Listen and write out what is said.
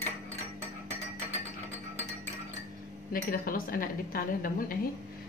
ده كده خلاص أنا قلبت عليها الليمون اهي.